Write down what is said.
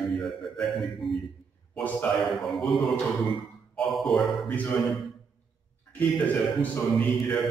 Illetve technikumi osztályokban gondolkodunk, akkor bizony 2024-re.